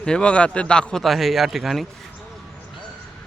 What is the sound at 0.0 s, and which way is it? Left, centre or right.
A man's voice, centre.